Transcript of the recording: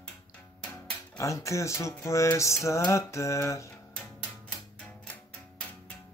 Anche su questa terra.